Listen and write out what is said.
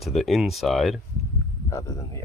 To the inside rather than the